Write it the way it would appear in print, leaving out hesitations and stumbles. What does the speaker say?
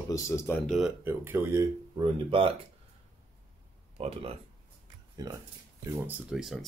Says don't do it, it will kill you, ruin your back. But I don't know, you know, who wants to desensitize?